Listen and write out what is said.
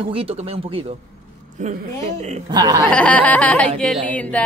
Juguito que me dé un poquito. Ay, qué linda.